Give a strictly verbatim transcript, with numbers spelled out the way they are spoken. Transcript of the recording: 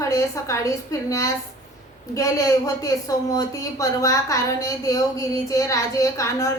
सकाळीच फिरण्यास गेले होते. सोमवती पर्वा कारणे देवगिरीचे राजे कान्हर.